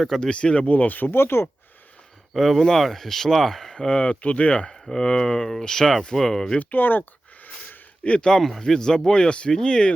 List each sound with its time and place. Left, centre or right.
0.2 s speech: left
0.7 s speech: left
1.1 s speech: left
2.3 s speech: centre
3.8 s speech: left
4.7 s speech: centre
6.6 s a sound: left
8.0 s speech: left
8.4 s speech: centre